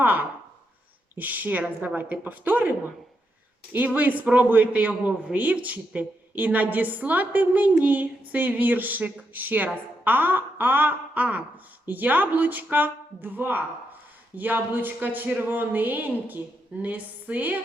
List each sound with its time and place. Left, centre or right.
0.0 s a man's voice: right